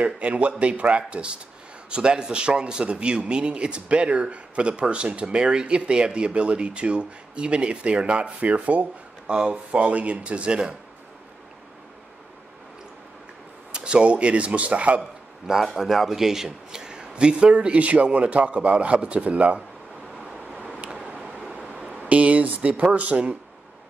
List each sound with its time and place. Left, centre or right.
0.0 s speech: right
9.3 s speech: centre
9.7 s speech: right
13.7 s speech: centre
15.0 s speech: centre; by 19.6 s right
20.8 s a sound: right
22.0 s speech: right